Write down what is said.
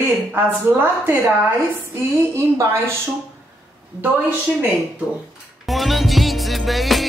As laterais e embaixo do enchimento.